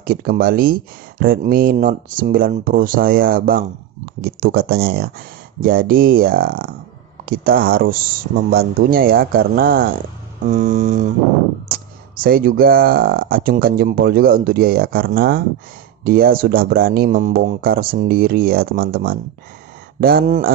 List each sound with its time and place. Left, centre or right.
0.0 s speech: right
12.2 s speech: right